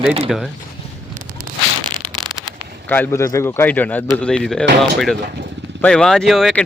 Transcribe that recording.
દઈ દીધો હે. કાલ બધો ભેગો કાઢ્યો ને આજ બધો દઈ દીધો. એ વાં પડ્યો તો ભાઈ, વાં જેવો એક.